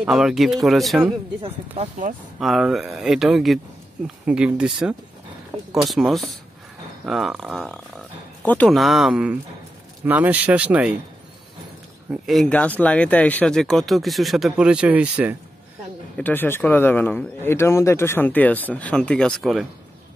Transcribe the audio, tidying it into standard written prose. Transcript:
আবার গিফট করেছেন। আর এটাও গিফট দিচ্ছে কসমস। কত নাম, নামের শেষ নাই। এই গাছ লাগাইতে এসে যে কত কিছুর সাথে পরিচয় হয়েছে এটা শেষ করা যাবে না। এটার মধ্যে একটা শান্তি আছে, শান্তি কাজ করে।